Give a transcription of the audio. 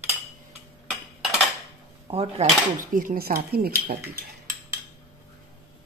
और dry fruits भी इसमें साथ ही मिक्स कर दीजिए।